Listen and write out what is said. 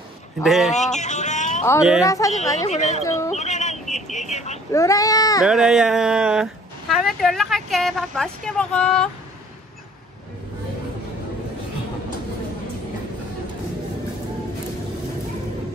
네. 예. 로라 사진 많이 보내줘. 로라야. 로라야. 다음에 또 연락할게. 밥 맛있게 먹어.